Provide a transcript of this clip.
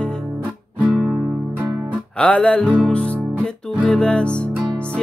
A la luz que tú me das.